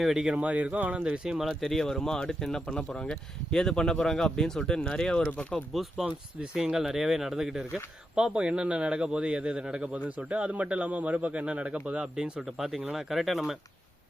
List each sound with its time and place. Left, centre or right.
0.2 s speech: right
0.4 s speech: right
1.0 s speech: right
1.5 s speech: centre; by 5.6 s left
6.0 s speech: centre
12.1 s speech: centre